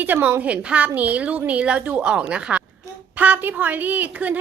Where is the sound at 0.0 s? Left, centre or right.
Right.